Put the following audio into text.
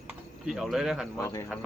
พี่เอาเลยนะ คัน โอเคครับ